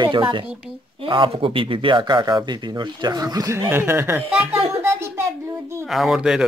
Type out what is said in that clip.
Uite, uite. A făcut pipi, pia, caca, pipi, nu știu ce a făcut. Stai că am murdărit pe bludiță. Am murdărit.